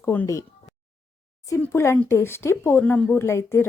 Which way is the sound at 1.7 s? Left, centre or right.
Left.